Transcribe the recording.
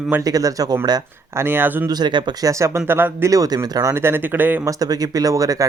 Multi कलरच्या कोंबड्या आणि अजून दुसरे काही पक्षी असे आपण त्याला दिले होते मित्रांनो. आणि त्याने तिकडे मस्तपैकी पिलं वगैरे काढले.